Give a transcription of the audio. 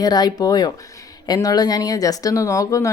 ആയി പോയോ എന്നുള്ളത് ഞാനിങ്ങനെ ജസ്റ്റ് ഒന്ന് നോക്കുന്നു.